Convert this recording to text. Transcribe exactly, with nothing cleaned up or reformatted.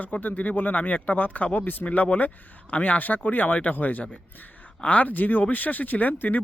করতেন, তিনি বললেন আমি একটা ভাত খাবো বিসমিল্লাহ বলে, আমি আশা করি আমার এটা হয়ে যাবে। আর যিনি অবিশ্বাসী ছিলেন তিনি।